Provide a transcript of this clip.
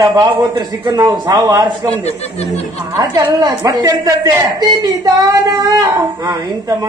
ಭಾಗವತರ ಸಿಕ್ಕ ನಾವು ಸಾವು ಆರಿಸ್ಕೊಂಡೆ. ಹಾಗಲ್ಲ. ಮತ್ತೆಂತದ್ದೇ? ನಿಧಾನ. ಇಂಥ.